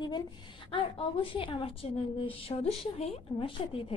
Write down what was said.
দিবেন, আর অবশ্যই আমার চ্যানেলের সদস্য হয়ে আমার সাথেই থাকবেন।